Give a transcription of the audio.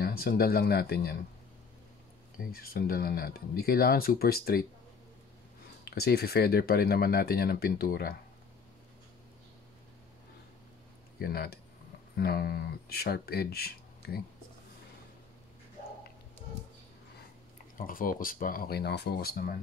Sundan lang natin yan. Okay, susundan lang natin. Hindi kailangan super straight. Kasi i-feather pa rin naman natin yan ng pintura. Yan natin. Ng sharp edge. Okay. Nakafocus pa. Okay, nakafocus naman.